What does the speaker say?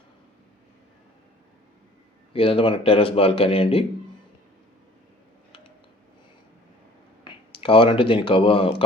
ఇదంతా మనకు terrace balcony అండి. కావాలంటే దీన్ని.